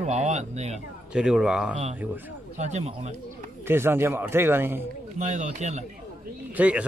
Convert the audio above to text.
68万那个。这68万，哎呦我操！上鉴宝了。这上鉴宝，这个呢？那也都见了。这也是。